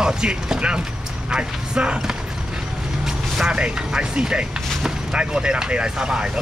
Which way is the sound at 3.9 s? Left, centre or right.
Right.